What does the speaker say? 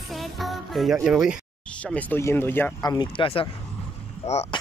Ya me voy. Ya me estoy yendo ya a mi casa. Ah.